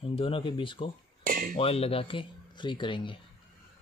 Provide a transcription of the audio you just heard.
इन दोनों के बीच को ऑयल लगा के फ्री करेंगे।